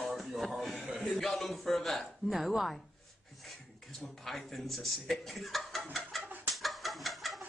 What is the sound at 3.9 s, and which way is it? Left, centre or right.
Speech, centre.